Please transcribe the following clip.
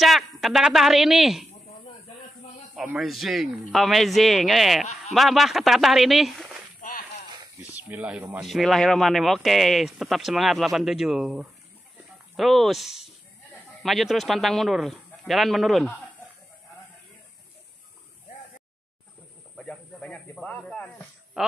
Cak, kata-kata hari ini. Amazing. Amazing. Mbah, kata-kata hari ini. Bismillahirrahmanirrahim. Bismillahirrahmanirrahim. Oke, tetap semangat 87. Terus. Maju terus, pantang mundur. Jalan menurun. Banyak jebakan.